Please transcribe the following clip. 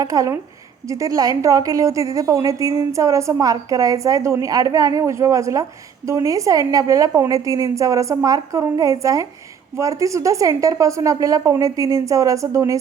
खालून जिथे line draw केली होती तिथे 2.75 इंचावर असं मार्क करायचं आहे. दोन्ही आडव्या आणि उजव्या बाजूला दोन्ही साईडने आपल्याला 2.75 इंचावर असं मार्क करून घ्यायचं आहे. वरतीसुद्धा सेंटरपासून आपल्याला 2.75 इंचावर असं दोन्ही.